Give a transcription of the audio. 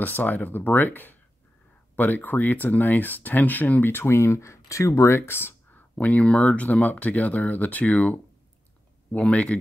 The side of the brick, but it creates a nice tension between two bricks. When you merge them up together, the two will make a